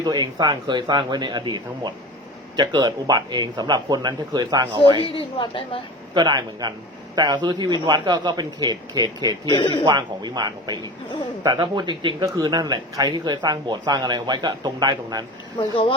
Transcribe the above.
ตัวเองสร้างเคยสร้างไว้ในอดีตทั้งหมด จะเกิดอุบัติเองสำหรับคนนั้นที่เคยสร้างเอา ซื้อ ไว้ ที่ดินวัดได้ไหม ก็ได้เหมือนกัน แต่ซื้อที่วินวัดก็เป็นเขตที่กว้างของวิมานออกไปอีก แต่ถ้าพูดจริง ๆ ก็คือนั่นแหละใครที่เคยสร้างโบสถ์สร้างอะไรไว้ก็ตรงได้ตรงนั้น เหมือนกับว่า